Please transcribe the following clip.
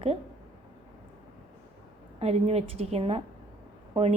അരിഞ്ഞു വച്ചിരിക്കുന്ന.